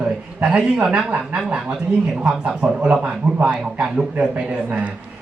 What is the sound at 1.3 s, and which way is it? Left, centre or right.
Speech, right.